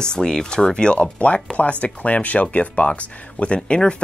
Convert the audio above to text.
Sleeve to reveal a black plastic clamshell gift box with an inner.